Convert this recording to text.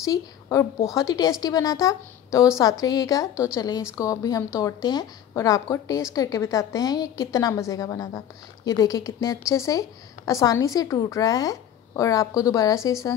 और बहुत ही टेस्टी बना था। तो साथ रहिएगा। तो चलें इसको अभी हम तोड़ते हैं और आपको टेस्ट करके बताते हैं ये कितना मज़े का बना था। ये देखिए कितने अच्छे से आसानी से टूट रहा है और आपको दोबारा से इस तरह।